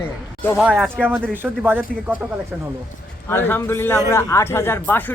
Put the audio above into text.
তো ভাই, আজকে আমাদের ঈশ্বরদী বাজার থেকে কত কালেকশন হলো? আলহামদুলিল্লাহ, আমরা 8062।